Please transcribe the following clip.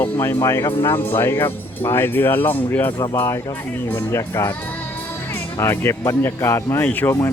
ตกใหม่ๆครับน้ำใสครับพายเรือล่องเรือสบายครับนี่บรรยากาศ เก็บบรรยากาศมาให้ชมกัน